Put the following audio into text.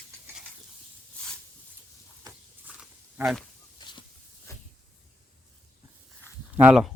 હાલ. હાલો.